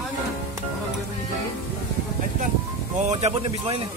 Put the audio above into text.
Ayo cepetan. Mau cabut nih Bisma ini.